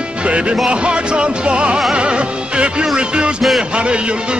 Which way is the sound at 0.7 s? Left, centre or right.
Right.